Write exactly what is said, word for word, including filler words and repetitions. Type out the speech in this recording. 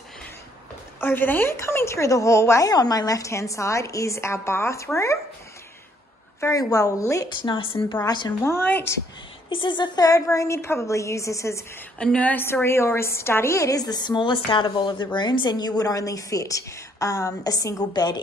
Over there, coming through the hallway on my left-hand side is our bathroom. Very well lit, nice and bright and white. This is a third room. You'd probably use this as a nursery or a study. It is the smallest out of all of the rooms, and you would only fit, um, a single bed.